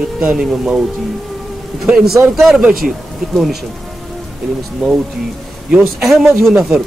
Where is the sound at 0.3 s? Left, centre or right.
Centre.